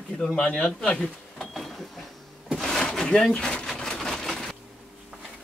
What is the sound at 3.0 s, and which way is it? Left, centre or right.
Speech, centre.